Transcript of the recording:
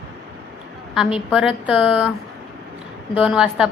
आम्ही परत 2 वाजता.